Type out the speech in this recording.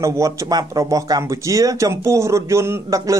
នុវត្តច្បាប់របស់កម្ពុជាចំពោះរថយន្តដឹកលើស។